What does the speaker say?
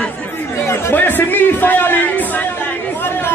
But you see me, Firelinks.